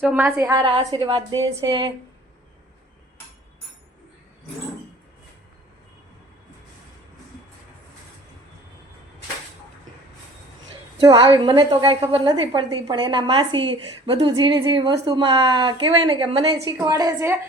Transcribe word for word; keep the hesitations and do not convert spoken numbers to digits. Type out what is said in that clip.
જો માસી હારા આશીર્વાદ દે છે. જો આવી મને તો કાંઈ ખબર નથી પડતી, પણ એના માસી બધું ઝીણી ઝીણી વસ્તુમાં કહેવાય ને કે મને શીખવાડે છે.